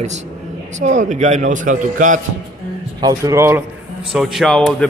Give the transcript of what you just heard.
So the guy knows how to cut, how to roll. So ciao all the